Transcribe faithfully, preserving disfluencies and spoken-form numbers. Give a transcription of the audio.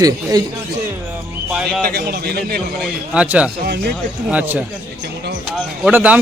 এই আচ্ছা আচ্ছা, ওটার দাম।